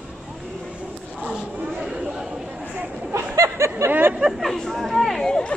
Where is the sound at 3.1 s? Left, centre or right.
Right.